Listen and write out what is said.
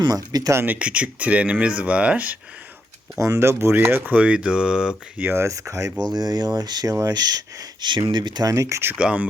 Mı? Bir tane küçük trenimiz var. Onu da buraya koyduk. Yağız kayboluyor yavaş yavaş. Şimdi bir tane küçük.